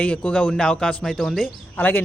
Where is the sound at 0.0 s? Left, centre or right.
Left.